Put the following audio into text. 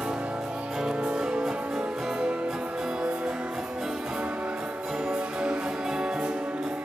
(no speech)